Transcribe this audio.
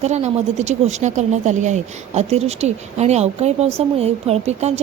शेतकऱ्यांना मदतीची घोषणा करण्यात आली आहे. अतिवृष्टी आणि अवकाळी पावसामुळे फळपिकांचे.